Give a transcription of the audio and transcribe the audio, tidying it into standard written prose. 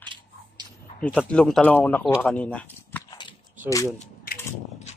May tatlong talong ako nakuha kanina. So yun.